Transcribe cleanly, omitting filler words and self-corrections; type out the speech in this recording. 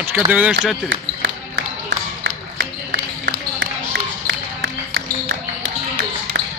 94.